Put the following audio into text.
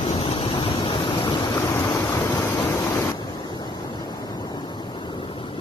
(no speech)